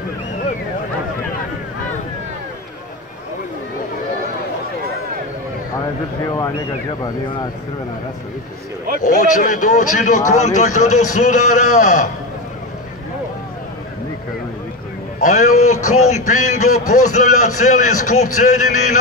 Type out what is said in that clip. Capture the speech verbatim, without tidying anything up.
Ali drži ova njega džeba, nije ona crvena rasa, nikad. Hoće li doći do kontakta, do sudara? Nikad oni niko nije. A evo kum Pingo pozdravlja cijeli skup cijenjeni.